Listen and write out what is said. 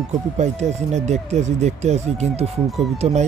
ফুলকপি পাইতে আছি না, দেখতে আছি দেখতে আছি, কিন্তু ফুলকপি তো নাই।